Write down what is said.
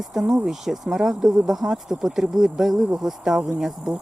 Становище смарагдове багатство потребує дбайливого ставлення з боку.